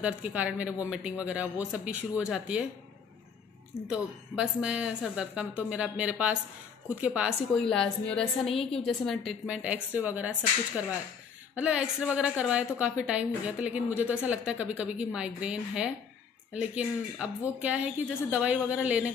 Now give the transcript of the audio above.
दर्द के कारण मेरे वोमिटिंग वगैरह वो सब भी शुरू हो जाती है। तो बस मैं सर दर्द का तो मेरे पास खुद के पास ही कोई इलाज नहीं। और ऐसा नहीं है कि जैसे मैंने treatment x ray वगैरह सब कुछ करवाया, मतलब एक्सरे वगैरह करवाए तो काफ़ी टाइम हो गया था, लेकिन मुझे तो ऐसा लगता है कभी कभी कि माइग्रेन है। लेकिन अब वो क्या है कि जैसे दवाई वगैरह लेने।